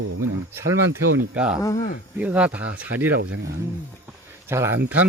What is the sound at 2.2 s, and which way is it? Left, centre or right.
Speech, right.